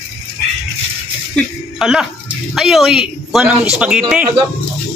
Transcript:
Ala, ayo, kuha ng spaghetti.